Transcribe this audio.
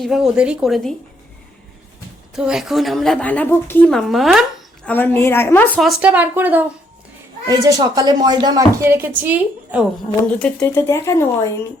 বেশিরভাগ ওদেরই করে দিই। তো এখন আমরা বানাবো কি মাম্মা? আমার মেয়ের আমার সসটা বার করে দাও। এই যে সকালে ময়দা মাখিয়ে রেখেছি। ও বন্ধুদের তো এটা দেখানো হয়নি।